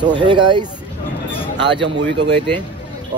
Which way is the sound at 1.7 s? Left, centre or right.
Centre.